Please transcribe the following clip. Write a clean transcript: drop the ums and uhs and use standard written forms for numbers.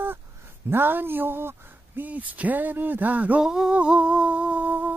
何を見つけるだろう。